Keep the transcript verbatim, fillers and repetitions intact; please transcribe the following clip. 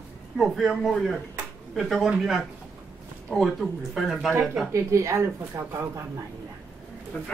Mo whia mo ia, e te koni aki. O e tuku ke whainga tai ata. Te te alu whakakau ka mai la.